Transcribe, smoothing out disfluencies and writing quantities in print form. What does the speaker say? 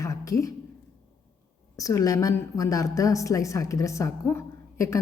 ಹಾಕಿ. So lemon ಒಂದು ಅರ್ಧ slice ಹಾಕಿದರೆ ಸಾಕು. ಯಾಕಂದರೆ.